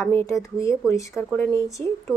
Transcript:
আমি এটা ধুয়ে পরিষ্কার করে নিয়েছি।